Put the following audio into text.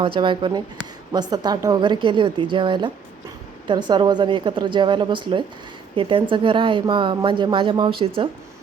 भावाच्या बायकोने मस्त ताटं वगैरे केली होती जेवायला. तर सर्वजण एकत्र जेवायला बसलो आहे. हे त्यांचं घर आहे, म्हणजे माझ्या मावशीचं.